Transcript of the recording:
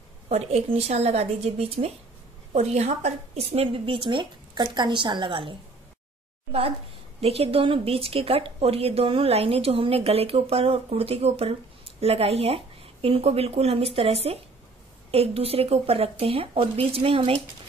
और एक निशान लगा दीजिए बीच में, और यहाँ पर इसमें भी बीच में एक कट का निशान लगा लें। बाद देखिए दोनों बीच के कट और ये दोनों लाइनें जो हमने गले के ऊपर और कुर्ती के ऊपर लगाई है, इनको बिल्कुल हम इस तरह से एक दूसरे के ऊपर रखते हैं और बीच में हम एक